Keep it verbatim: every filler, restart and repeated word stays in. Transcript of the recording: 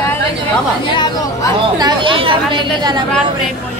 Está bien, la pobre.